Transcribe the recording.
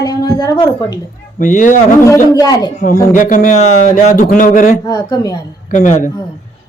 आल्यावर जरा बरं पडलं. म्हणजे आता मुंग्या बिंग्या आले. मुंग्या कमी आल्या, दुखणं वगैरे? हा, कमी आलं. कमी आलं. हो.